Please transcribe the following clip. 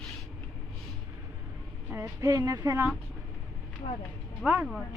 Evet, peynir falan Var. Var mı?